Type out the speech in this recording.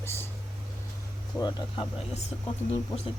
পুরোটা খাবড়ায় গেছে, কত দূর পড়ছে।